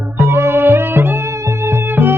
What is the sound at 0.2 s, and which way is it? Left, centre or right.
Music, right.